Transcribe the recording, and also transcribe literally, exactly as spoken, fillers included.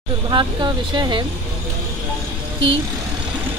दुर्भाग्य का विषय है कि।